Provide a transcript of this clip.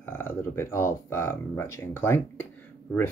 A little bit of Ratchet and Clank, Rift.